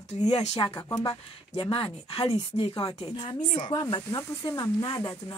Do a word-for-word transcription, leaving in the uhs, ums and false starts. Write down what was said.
Tulia shaka kwamba jamani, hali isije ikawa tete. Naamini kwamba tunaposema mnada tuna.